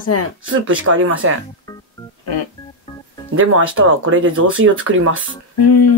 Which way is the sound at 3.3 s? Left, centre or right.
Right.